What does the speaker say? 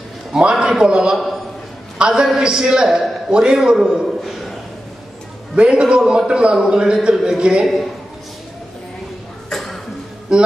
மாற்றிக்கொள்ளலாம். அதற்கு சில ஒரே ஒரு வேண்டுகோள் மட்டும் நான் உங்களிடத்தில் வைக்கிறேன்.